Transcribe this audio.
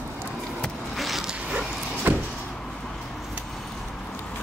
(no speech)